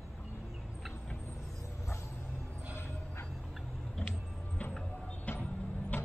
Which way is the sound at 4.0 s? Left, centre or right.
Centre.